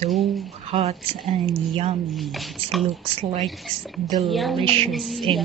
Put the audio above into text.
So hot and yummy. It looks like delicious.